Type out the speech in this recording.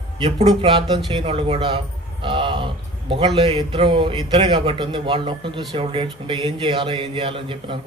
ఎప్పుడు ప్రార్థన చేయని వాళ్ళు కూడా ఒకళ్ళు ఇద్దరే కాబట్టి ఉంది, వాళ్ళు ఒకరిని చూసి ఎవరు నేర్చుకుంటే ఏం చేయాలో ఏం చేయాలని చెప్పి.